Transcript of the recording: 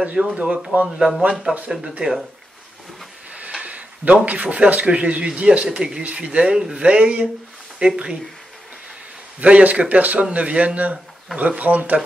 De reprendre la moindre parcelle de terrain. Donc il faut faire ce que Jésus dit à cette église fidèle, veille et prie. Veille à ce que personne ne vienne reprendre ta